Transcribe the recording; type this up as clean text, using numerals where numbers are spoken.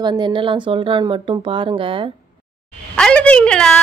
வந்து என்னெல்லாம் சொல்கிறான்னு மட்டும் பாருங்கள். அழுதீங்களா?